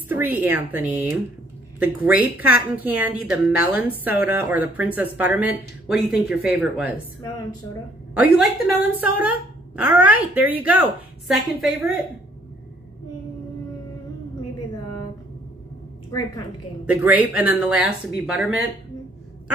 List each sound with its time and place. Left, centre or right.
0.1 s speech: centre
8.2 s a woman's voice: centre
16.1 s a woman's voice: centre
16.8 s speech: centre